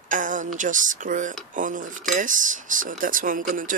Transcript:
And just screw it on with this. So that's what I'm gonna do.